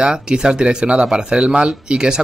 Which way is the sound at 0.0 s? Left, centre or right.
Centre.